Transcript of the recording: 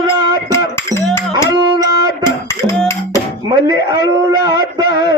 ಅಳುದಾತ ಮಲ್ಲಿ ಅಳುದಾತ.